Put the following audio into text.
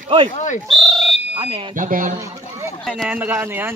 Oy! Amen. Jabel. Na yan, mag-ano yan.